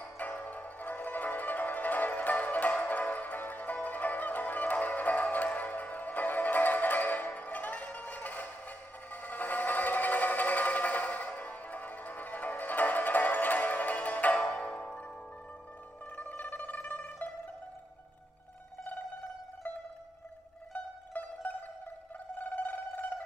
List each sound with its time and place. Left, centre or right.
0.0 s music: left
16.2 s zither: left
20.7 s mandolin: left
22.4 s music: left